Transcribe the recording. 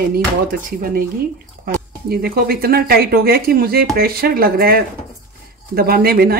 नहीं बहुत अच्छी बनेगी। ये देखो अब इतना टाइट हो गया कि मुझे प्रेशर लग रहा है दबाने में ना।